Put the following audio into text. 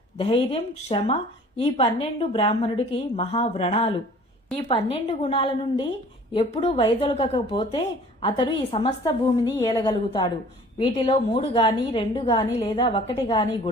ధైర్యం, క్షమ ఈ 12 బ్రాహ్మణుడికి మహావ్రణాలు. ఈ 12 గుణాల నుండి ఎప్పుడూ వైదొలగకపోతే అతడు ఈ సమస్త భూమిని ఏలగలుగుతాడు. వీటిలో 3 గాని, 2 గాని లేదా 1 గాని.